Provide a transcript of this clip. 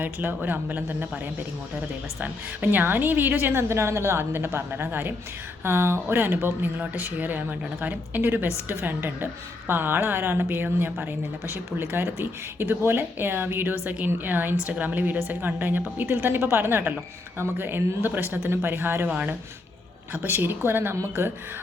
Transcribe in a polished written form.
ആയിട്ടുള്ള ഒരു അമ്പലം തന്നെ പറയാം പെരിങ്ങോട്ടുകര ദേവസ്ഥാനം. അപ്പം ഞാൻ ഈ വീഡിയോ ചെയ്യുന്നത് എന്തിനാണെന്നുള്ളത് ആദ്യം തന്നെ പറഞ്ഞുതരാം. കാര്യം ഒരു അനുഭവം നിങ്ങളോട്ട് ഷെയർ ചെയ്യാൻ വേണ്ടിയാണ്. കാര്യം എന്റെ ഒരു ബെസ്റ്റ് ഫ്രണ്ട് ഉണ്ട്. അപ്പോൾ ആളാരാണ് പേരൊന്നും ഞാൻ പറയുന്നില്ല. പക്ഷേ പുള്ളിക്കാരത്തി ഇതുപോലെ വീഡിയോസൊക്കെ ഇൻസ്റ്റാഗ്രാമിലെ വീഡിയോസൊക്കെ കണ്ടു കഴിഞ്ഞപ്പം ഇതിൽ തന്നെ ഇപ്പോൾ പറഞ്ഞു കേട്ടല്ലോ, നമുക്ക് എന്ത് പ്രശ്നത്തിനും പരിഹാരമാണ്. അപ്പോൾ ശരിക്കും പറഞ്ഞാൽ നമുക്ക്